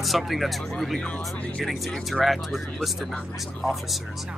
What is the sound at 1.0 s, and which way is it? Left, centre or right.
Speech, centre.